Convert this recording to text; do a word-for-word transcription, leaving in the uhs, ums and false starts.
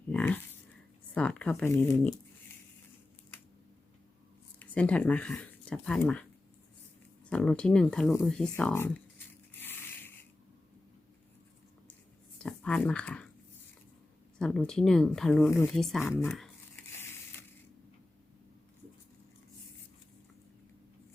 นะ สอดเข้าไปในรูนี้ เส้นถัดมาค่ะ จับพาดมา สอดรูที่หนึ่งทะลุรูที่สอง จับพาดมาค่ะ สอดรูที่หนึ่งทะลุรูที่สามมา